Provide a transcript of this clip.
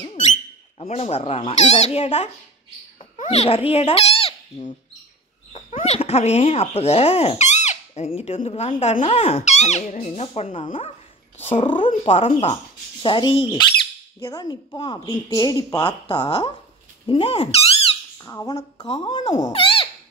அவனும் வர்றானா. நீ வர்றியாடா, நீ வர்றியாடா? அவன் அப்போத இங்கிட்டு வந்து விளாண்டானா, நேரம் என்ன பண்ணான்னா சொர்ருன்னு பறந்தான். சரி இங்கே தான் நிற்பான் அப்படின்னு தேடி பார்த்தா என்ன அவனை காணோம்.